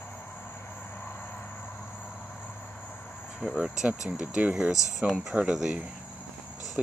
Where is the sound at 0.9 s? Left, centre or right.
Left.